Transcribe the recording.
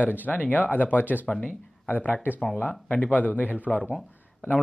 இருந்துச்சுன்னா நீங்கள் அதை பர்ச்சேஸ் பண்ணி அதை ப்ராக்டிஸ் பண்ணலாம். கண்டிப்பாக அது வந்து ஹெல்ப்ஃபுல்லாக இருக்கும். நம்ம.